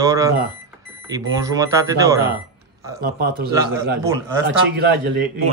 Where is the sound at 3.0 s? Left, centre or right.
Right.